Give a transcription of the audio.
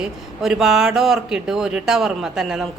ഒരുപാട് ഓർക്കിഡ് ഒരു ടവർമ തന്നെ നമുക്ക്.